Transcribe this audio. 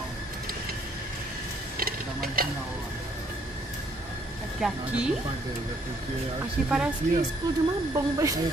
Da Marginal lá. É porque aqui parece que explodiu uma bomba.